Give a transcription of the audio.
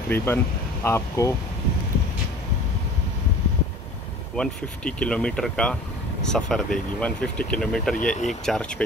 तकरीबन आपको 150 किलोमीटर का सफ़र देगी। 150 किलोमीटर ये एक चार्ज पे।